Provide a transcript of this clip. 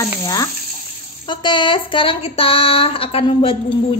Ya. Oke, sekarang kita akan membuat bumbunya.